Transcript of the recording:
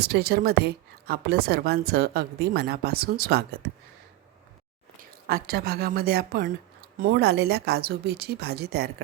स्ट्रेचरमध्ये आपलं सर्वांचं अगदी मनापासून स्वागत. आजच्या भागामध्ये आपण मोड आलेल्या काजूबीची भाजी तयार करणार.